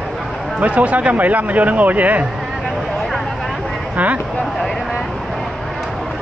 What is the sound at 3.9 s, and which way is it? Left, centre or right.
Speech, right.